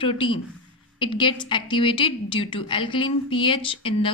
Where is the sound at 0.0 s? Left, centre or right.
Centre.